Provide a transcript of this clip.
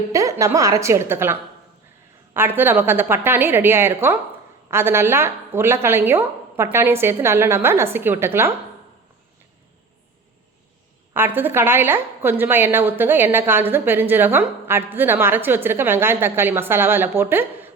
விட்டு நம்ம அரைச்சி எடுத்துக்கலாம். அடுத்து நமக்கு அந்த பட்டாணி ரெடியாக இருக்கும். அதை நல்லா உருளைக்கிழங்கையும் பட்டாணியும் சேர்த்து நல்லா நம்ம நசுக்கி விட்டுக்கலாம். அடுத்தது கடாயில் கொஞ்சமாக எண்ணெய் ஊற்றுங்க. எண்ணெய் காஞ்சதும் பெருஞ்சீரகம், அடுத்தது நம்ம அரைச்சி வச்சுருக்க வெங்காயம் தக்காளி மசாலாவை அதில் போட்டு